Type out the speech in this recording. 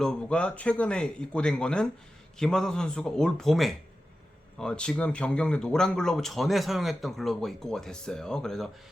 글러브가 최근에 입고된 거는 김하성 선수가 올 봄에 지금 변경된 노란 글러브 전에 사용했던 글러브가 입고가 됐어요. 그래서